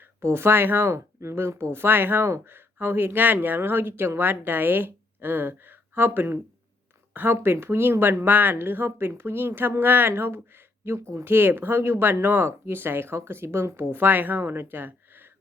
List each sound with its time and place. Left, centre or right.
0.0 s speech: right